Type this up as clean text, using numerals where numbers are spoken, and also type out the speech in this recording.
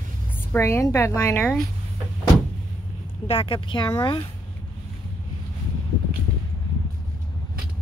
Spray and bed liner. Backup camera.